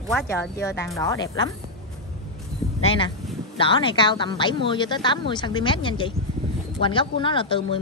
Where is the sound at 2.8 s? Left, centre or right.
Centre.